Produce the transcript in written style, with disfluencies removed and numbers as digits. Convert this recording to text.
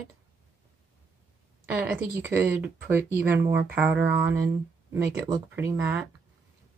And I think you could put even more powder on and make it look pretty matte.